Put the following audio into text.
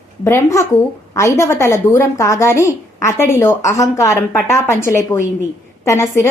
బ్రహ్మకు ఐదవ తల దూరం కాగానే అతడిలో అహంకారం పటాపంచలైపోయింది. తన శిరస్సు.